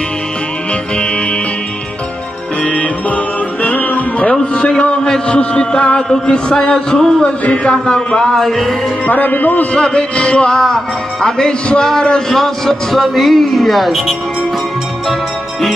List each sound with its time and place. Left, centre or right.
2.6 s music: left
4.4 s a man's voice: centre
7.2 s a man's voice: left; by 8.7 s centre
9.0 s a man's voice: left
9.8 s a sound: centre
10.6 s a man's voice: centre